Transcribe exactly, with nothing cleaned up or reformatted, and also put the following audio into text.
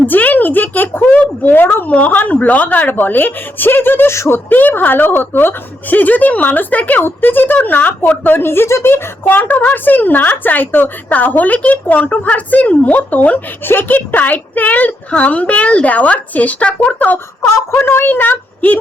যে নিজেকে খুব বড় মহান ব্লগার বলে, সে যদি সত্যিই ভালো হতো, সে যদি মানুষদেরকে উত্তেজিত না করতো, নিজে যদি কন্ট্রোভার্সি না চাইতো, তাহলে কি কন্ট্রোভার্সির মতন সে কি টাইটেল থাম্বনেল দেওয়ার চেষ্টা করতো? কখনোই না। কিন্তু।